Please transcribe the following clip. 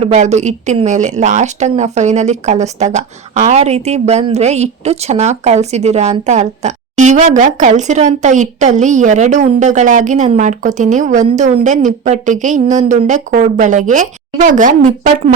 ಬರಬಾರ್ದು ಹಿಟ್ಟಿನ ಮೇಲೆ. ಲಾಸ್ಟಾಗಿ ನಾವು ಫೈನಲಿ ಕಲಿಸ್ದಾಗ ಆ ರೀತಿ ಬಂದರೆ ಹಿಟ್ಟು ಚೆನ್ನಾಗಿ ಕಲಸಿದ್ದೀರಾ ಅಂತ ಅರ್ಥ. ಇವಾಗ ಕಲಸಿರೋಂಥ ಹಿಟ್ಟಲ್ಲಿ ಎರಡು ಉಂಡೆಗಳಾಗಿ ನಾನು ಮಾಡ್ಕೋತೀನಿ. ಒಂದು ಉಂಡೆ ನಿಪ್ಪಟ್ಟಿಗೆ, ಇನ್ನೊಂದು ಉಂಡೆ ಕೋಡ್ಬಳೆಗೆ. ಇವಾಗ ನಿಪ್ಪಟ್ಟು.